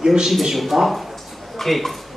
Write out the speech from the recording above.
よろしいでしょうか。 OK。